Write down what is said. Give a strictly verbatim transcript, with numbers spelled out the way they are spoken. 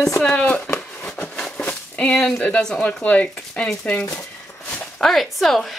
This out, and it doesn't look like anything. Alright, so